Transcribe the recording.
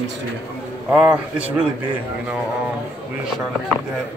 To you? It's really big, you know. We're just trying to keep that.